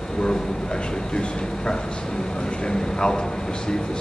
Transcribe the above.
Where we actually do some practice and understanding of how to receive the